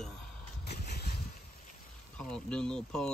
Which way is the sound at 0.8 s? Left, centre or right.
Left.